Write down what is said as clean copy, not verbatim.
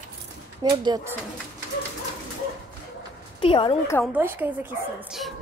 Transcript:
Meu Deus do céu. Pior, um cão, dois cães aqui soltos.